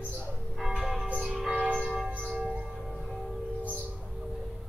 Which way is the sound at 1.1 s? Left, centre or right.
Centre.